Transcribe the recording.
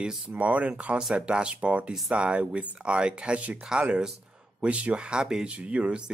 Modern concept dashboard design with eye-catchy colors, which you're happy to use.